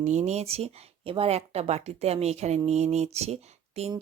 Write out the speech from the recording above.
নিয়ে নিয়েছি। এবার একটা বাটিতে আমি এখানে নিয়ে নিচ্ছি 3